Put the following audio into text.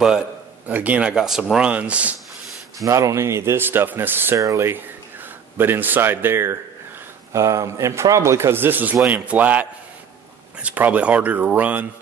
But again, I got some runs, not on any of this stuff necessarily, but inside there. And probably because this is laying flat, it's probably harder to run.